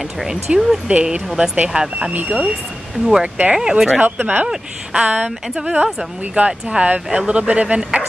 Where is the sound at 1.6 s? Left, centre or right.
Centre.